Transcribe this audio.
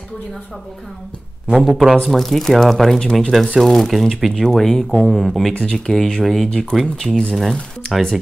Explodir na sua boca, não. Vamos pro próximo aqui, que aparentemente deve ser o que a gente pediu aí com o mix de queijo aí de cream cheese, né? Ah, esse aqui.